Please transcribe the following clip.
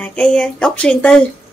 Cái góc riêng tư.